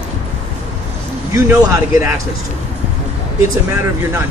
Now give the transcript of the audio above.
You know how to get access to it. It's a matter of you're not